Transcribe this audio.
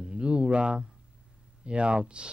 入啦，要。